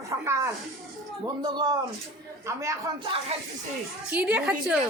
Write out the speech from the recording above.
সকাল বন্ধুগণ, আমি এখন চা খাইতেছি। কি দিয়ে খাচ্ছ?